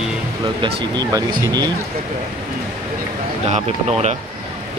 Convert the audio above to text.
Kalau belah sini, banding sini dah hampir penuh dah.